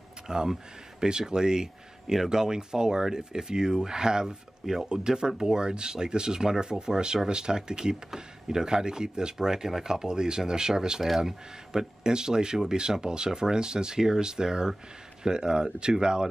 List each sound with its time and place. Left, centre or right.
0.3 s speech: right